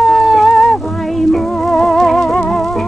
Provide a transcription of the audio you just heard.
為夢。